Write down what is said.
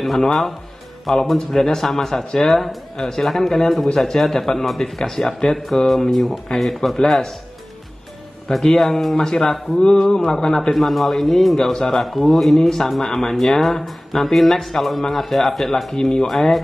Manual, walaupun sebenarnya sama saja. Silahkan kalian tunggu saja dapat notifikasi update ke MIUI 12. Bagi yang masih ragu melakukan update manual ini, nggak usah ragu, ini sama amannya. Nanti next kalau memang ada update lagi MIUI,